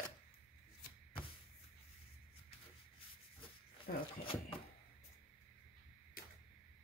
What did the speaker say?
Okay.